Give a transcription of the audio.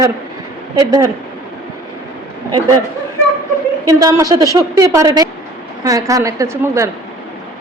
এই দেন, এই দেন, কিন্তু আমার সাথে শক্তি পারে নাই। হ্যাঁ, খান, একটা চুমুক দেন।